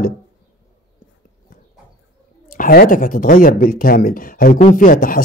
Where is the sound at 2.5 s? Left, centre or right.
Left.